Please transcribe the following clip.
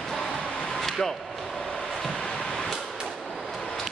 Go.